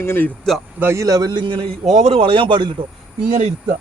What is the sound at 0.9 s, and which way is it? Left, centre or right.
Speech, right.